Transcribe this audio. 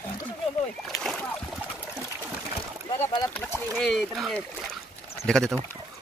बड़ा बड़ा मछली है, इधर है। दिखा देता हूँ।